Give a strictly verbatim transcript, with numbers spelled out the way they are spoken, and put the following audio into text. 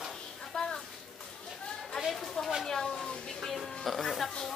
Apa? Ada itu pohon yang bikin atap rumah.